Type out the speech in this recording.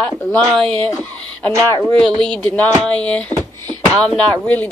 Lying. I'm not really denying. I'm not really.